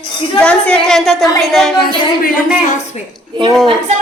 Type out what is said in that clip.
ಝಾನ್ಸಿ ಅಕ್ಕ ಎಂತ ತಂದಿದೆ? ಓ.